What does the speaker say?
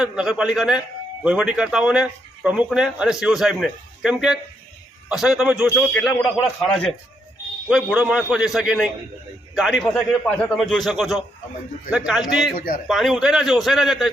નગરપાલિકાને, વહીવટીકર્તાઓને, પ્રમુખને અને સીઓ સાહેબને, કેમ કે અસર તમે જોઈ શકો કેટલા મોટા મોટા ખાડા છે. કોઈ ભૂડો માણસ પણ જઈ શકે નહીં, ગાડી ફસાઈ ગઈ પાછળ તમે જોઈ શકો છો. એટલે કાલથી પાણી ઉતર્યા છે, ઓસાઈ છે.